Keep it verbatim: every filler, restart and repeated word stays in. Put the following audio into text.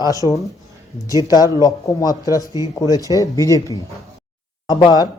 আসন জেতার লক্ষ্যমাত্রা স্থির করেছে বিজেপি। আবার।